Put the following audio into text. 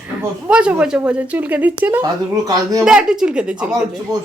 বসো বসো বসো, চুলকে দিচ্ছে না। কাজগুলো কাজ নেই। দে একটু চুলকে দে, চুলকে দে।